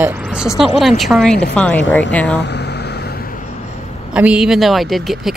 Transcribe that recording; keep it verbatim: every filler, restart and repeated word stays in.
It's just not what I'm trying to find right now. I mean, even though I did get pick